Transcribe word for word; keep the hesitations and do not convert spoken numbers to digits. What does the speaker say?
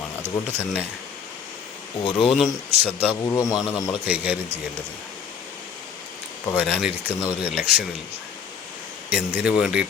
അതുകൊണ്ട് തന്നെ ഓരോന്നും ശ്രദ്ധാപൂർവമാണ് നമ്മൾ കൈകാര്യം ചെയ്യേണ്ടത്. ഇപ്പോൾ വരാനിരിക്കുന്ന ഒരു ഇലക്ഷനിൽ എന്തിനു വേണ്ടി.